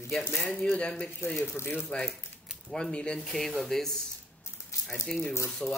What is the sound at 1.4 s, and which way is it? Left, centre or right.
Speech, left.